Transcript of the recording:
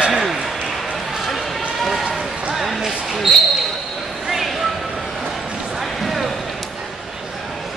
2. They missed 3.